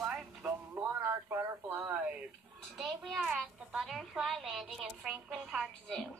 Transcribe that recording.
The monarch butterfly. Today we are at the butterfly landing in Franklin Park Zoo.